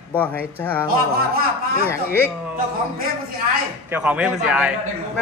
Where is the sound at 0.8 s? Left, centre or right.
Right.